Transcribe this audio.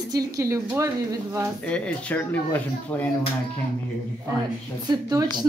Стільки любові від вас. It certainly wasn't planned when I came here to find such Це точно.